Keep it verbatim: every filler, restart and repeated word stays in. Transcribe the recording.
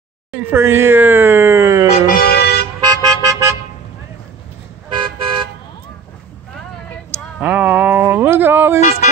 For you. Oh, look at all these.